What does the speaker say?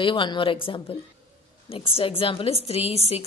One more example. Next example is 3, 6.